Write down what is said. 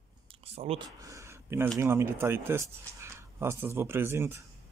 Salut! Bine ați venit la Military Test. Astăzi vă prezint